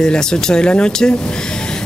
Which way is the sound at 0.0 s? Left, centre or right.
Centre.